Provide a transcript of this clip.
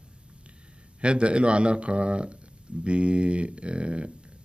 هذا له علاقة.